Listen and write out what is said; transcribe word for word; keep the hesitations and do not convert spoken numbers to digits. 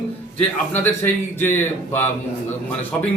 যে আপনাদের সেই যে বা, উম, মানে শপিং।